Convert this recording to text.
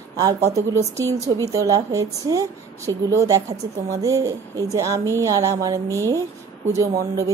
আর কতগুলো স্টিল ছবি তোলা হয়েছে সেগুলোও দেখাচ্ছে তোমাদের। এই যে আমি আর আমার মেয়ে পুজো মণ্ডপে।